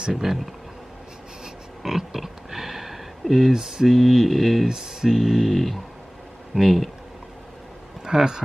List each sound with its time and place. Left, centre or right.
0.1 s speech: centre
1.8 s pig: centre
3.5 s mantra: centre
3.8 s speech: centre
4.7 s speech: centre
5.1 s speech: centre
8.0 s speech: centre